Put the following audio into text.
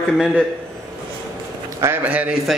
Recommend it. I haven't had anything.